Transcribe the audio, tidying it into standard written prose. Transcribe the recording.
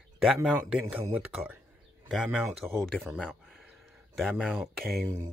That mount didn't come with the car. That mount's a whole different mount. That mount came